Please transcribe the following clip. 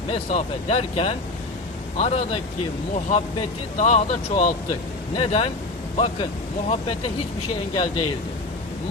Mesafe derken aradaki muhabbeti daha da çoğalttık. Neden? Bakın, muhabbete hiçbir şey engel değildir.